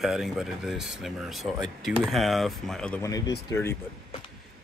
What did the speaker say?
Padding, but it is slimmer. So I do have my other one. It is dirty, but